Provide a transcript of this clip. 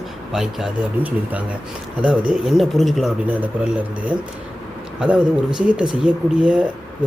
வாய்க்காது அப்படின்னு சொல்லியிருக்காங்க. அதாவது என்ன புரிஞ்சுக்கலாம் அப்படின்னா அந்த குறள்லேருந்து, அதாவது ஒரு விஷயத்தை செய்யக்கூடிய